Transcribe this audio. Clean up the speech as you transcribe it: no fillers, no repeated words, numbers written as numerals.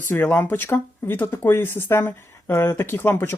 Працює лампочка від такої системи. Таких лампочок.